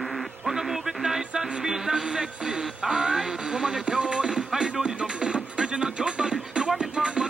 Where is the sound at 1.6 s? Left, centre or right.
Centre.